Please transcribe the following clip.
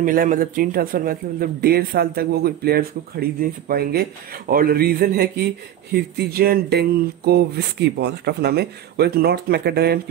मिला है, मतलब 3 ट्रांसफर मतलब 1.5 साल तक वो कोई प्लेयर्स को खरीद नहीं पाएंगे। और रीजन है कि हिर्तिजन डेंकोविस्की, बहुत टफ नाम है, वो एक नॉर्थ मैकेडोनियन।